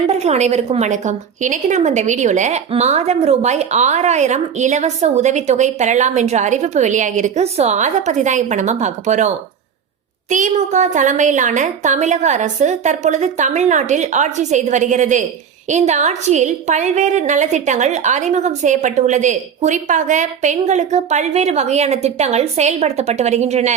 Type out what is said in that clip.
நண்பர்கள் அனைவருக்கும் வணக்கம். இன்னைக்கு நம்ம இந்த வீடியோல மாதம் ரூபாய் 6000 இலவச உதவித்தொகை பெறலாம் என்ற அறிவிப்பு வெளியாகியிருக்கு. ஸோ அதை பத்தி தான் இப்ப நம்ம பார்க்க போறோம். திமுக தலைமையிலான தமிழக அரசு தற்பொழுது தமிழ்நாட்டில் ஆட்சி செய்து வருகிறது. இந்த ஆட்சியில் பல்வேறு நலத்திட்டங்கள் அறிமுகம் செய்யப்பட்டுள்ளது. குறிப்பாக பெண்களுக்கு பல்வேறு வகையான திட்டங்கள் செயல்படுத்தப்பட்டு வருகின்றன.